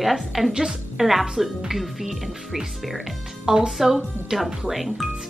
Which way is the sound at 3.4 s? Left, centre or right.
Right.